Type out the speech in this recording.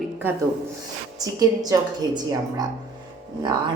বিখ্যাত chicken chop খেয়েছি আমরা। আর।